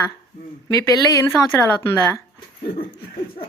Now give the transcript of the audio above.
మీ పెళ్ళి ఎన్ని సంవత్సరాలు అవుతుందా?